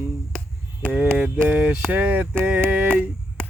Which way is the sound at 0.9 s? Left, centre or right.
Right.